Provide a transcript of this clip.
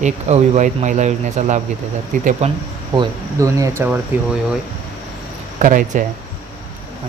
एक अविवाहित महिला योजनेचा लाभ घेते, तर तिथे पण होय. दोन्ही याच्यावरती होय होय करायचं आहे.